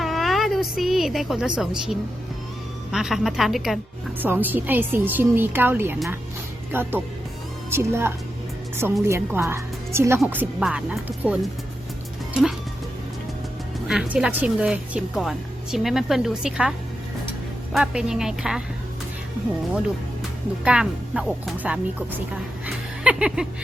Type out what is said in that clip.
ดูสิได้คนละสองชิ้น มาค่ะ มาทานด้วยกันสองชิ้นไอ้สี่ชิ้นนี้9เหรียญนะ ก็ตกชิ้นละ2เหรียญกว่า ชิ้นละ60บาทนะทุกคน ใช่ไหมอ่ะที่รักชิมเลยชิมก่อน ชิมให้เพื่อนๆดูสิคะ ว่าเป็นยังไงคะโอ้โหดูดูกล้ามหน้าอกของสามีกบสิคะ